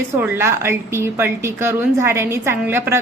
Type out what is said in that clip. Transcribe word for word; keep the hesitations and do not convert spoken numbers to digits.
सोडला. अल्टी पलटी करून झाऱ्यानी चांगल्या.